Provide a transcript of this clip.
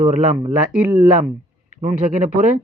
লাম, লা ইল্লাম, নুন সাকিনের পরে।